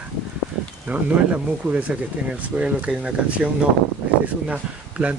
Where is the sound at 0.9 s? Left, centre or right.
Right.